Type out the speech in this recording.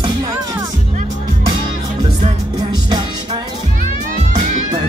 Wie ein Kissen. Und das Pech lad ich ein. Und beim